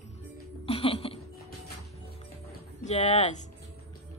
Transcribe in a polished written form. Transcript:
Yes.